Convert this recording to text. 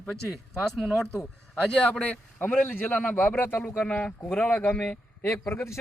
25 પાંચમું નોરતું. આજે આપણે અમરેલી જિલ્લાના બાબરા તાલુકાના ઘુઘરાળા ગામે એક પ્રગતિશીલ.